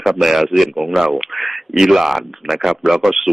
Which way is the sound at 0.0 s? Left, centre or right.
Centre.